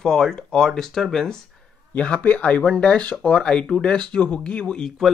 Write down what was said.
Fault और disturbance, यहाँ पे I1 dash और I2 dash जो होगी वो इक्वल।